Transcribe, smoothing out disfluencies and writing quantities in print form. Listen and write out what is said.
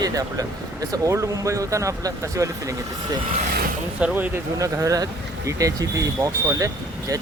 येते आपलं जसं ओल्ड मुंबई होता ना आपलं, तशीवाली फिलिंग येते सेम. म्हणून सर्व इथे जुनं घर आहेत, इट्याची ती बॉक्सवाले. ज्या.